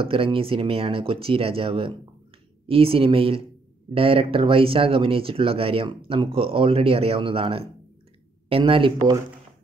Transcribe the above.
പുറത്തിറങ്ങിയ സിനിമയാണ് കൊച്ചി രാജാവ്. ഈ സിനിമയിൽ ഡയറക്ടർ വൈശാഖ് അഭിനയിച്ചിട്ടുള്ള കാര്യം നമുക്ക് ഓൾറെഡി അറിയാവുന്നതാണ്. എന്നാൽ ഇപ്പോൾ.